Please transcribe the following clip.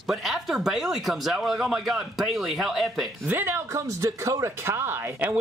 But after Bayley comes out, we're like, oh my god, Bayley, how epic. Then out comes Dakota Kai, and we